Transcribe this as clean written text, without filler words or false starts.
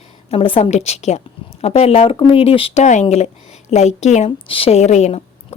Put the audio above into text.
നമ്മൾ സംരക്ഷിക്കുക. അപ്പോൾ എല്ലാവർക്കും വീഡിയോ ഇഷ്ടമായെങ്കിൽ ലൈക്ക് ചെയ്യണം, ഷെയർ ചെയ്യണം.